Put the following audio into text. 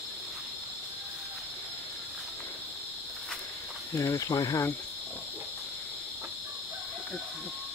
Yeah, it's my hand.